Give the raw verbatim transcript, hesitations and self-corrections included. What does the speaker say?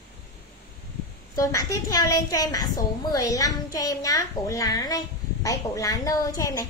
Rồi mã tiếp theo lên cho em mã số mười lăm cho em nhá, cổ lá này, váy cổ lá nơ cho em này.